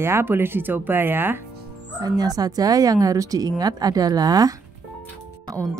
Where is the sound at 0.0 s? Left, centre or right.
Right.